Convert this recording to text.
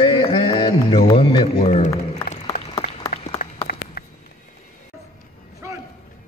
And Noah Mittwer.